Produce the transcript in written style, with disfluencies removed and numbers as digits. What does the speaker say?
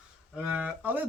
Але